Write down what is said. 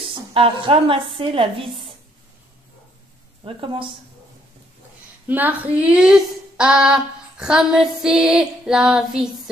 A ramassé la vis. Recommence. Marius a ramassé la vis.